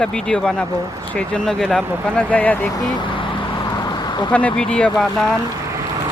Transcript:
Video বানাবো, সেই জন্য গেলাম। ওখানে যাইয়া দেখি ওখানে ভিডিও বানান।